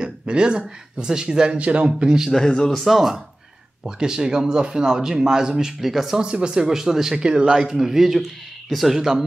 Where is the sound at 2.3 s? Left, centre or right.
Centre.